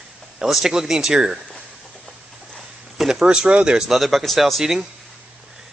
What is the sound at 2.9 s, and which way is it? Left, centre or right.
Speech, centre.